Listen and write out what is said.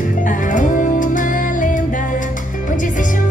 Há uma lenda onde existe um.